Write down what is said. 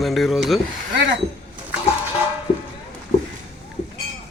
ఈరోజు.